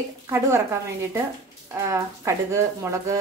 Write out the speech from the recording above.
കടുക് വറക്കാൻ വേണ്ടിയിട്ട് കടുക്, മുളക്,